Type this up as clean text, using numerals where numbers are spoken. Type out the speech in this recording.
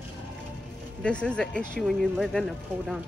This is the issue when you live in a podunk.